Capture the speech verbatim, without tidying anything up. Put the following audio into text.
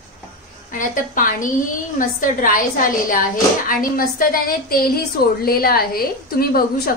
आणि आता पाणीही मस्त ड्राय झालेलं आहे आणि मस्त त्याने तेलही सोडलेलं आहे, तुम्ही बघू शकता.